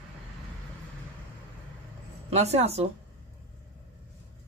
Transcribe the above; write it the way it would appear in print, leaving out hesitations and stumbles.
Una see am so?